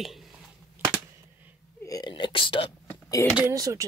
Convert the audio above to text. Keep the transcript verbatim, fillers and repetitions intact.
And next up, Nintendo Switch.